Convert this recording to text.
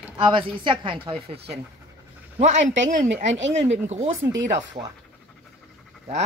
Aber sie ist ja kein Teufelchen. Nur ein Engel mit einem großen B davor. Da.